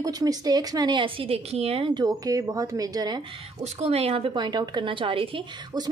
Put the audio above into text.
कुछ मिस्टेक्स मैंने ऐसी देखी हैं जो कि बहुत मेजर हैं, उसको मैं यहाँ पे पॉइंट आउट करना चाह रही थी। उसमें।